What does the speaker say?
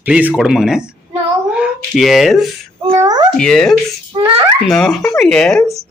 Please ಕೊಡು ಮಗನೇ. No. Yes. No. Yes. No. No. Yes.